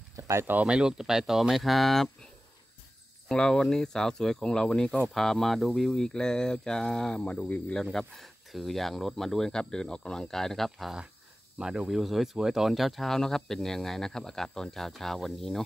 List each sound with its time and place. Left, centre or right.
0.1 s a sound: right
0.7 s speech: centre
3.3 s speech: centre
7.7 s speech: centre
11.5 s speech: centre